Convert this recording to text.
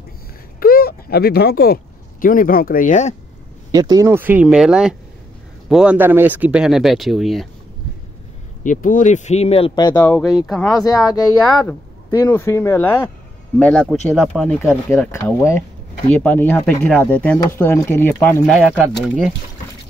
अभी भौंको, क्यों नहीं भौंक रही है? ये तीनों फीमेल हैं, वो अंदर में इसकी बहनें बैठी हुई हैं। ये पूरी फीमेल पैदा हो गई, कहाँ से आ गई यार? तीनों फीमेल हैं। मैला कुचेला पानी करके रखा हुआ है, ये पानी यहाँ पे गिरा देते हैं दोस्तों, इनके लिए पानी नया कर देंगे।